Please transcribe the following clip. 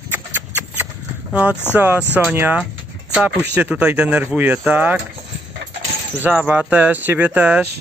No co, Sonia? Capuś cię tutaj denerwuje, tak? Żaba też, ciebie też.